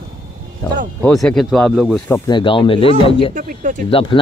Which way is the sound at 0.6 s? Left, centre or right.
Centre.